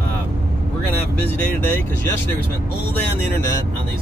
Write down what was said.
We're gonna have a busy day today because yesterday we spent all day on the internet on these